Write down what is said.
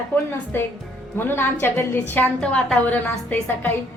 कोण नसतंय, म्हणून आमच्या गल्लीत शांत वातावरण असतंय सकाळी.